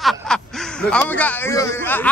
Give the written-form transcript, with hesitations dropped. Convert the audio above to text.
I forgot.